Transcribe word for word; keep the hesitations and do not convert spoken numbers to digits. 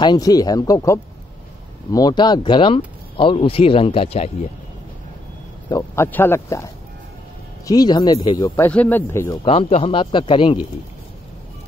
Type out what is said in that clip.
Fancy है, हमको खूब मोटा गरम और उसी रंग का चाहिए तो अच्छा लगता है। चीज़ हमें भेजो, पैसे मत भेजो, काम तो हम आपका करेंगे ही।